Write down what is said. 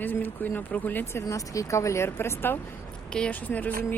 Ми з Мілкою на прогулянці, до нас такий кавалер пристав, який я щось не розумію.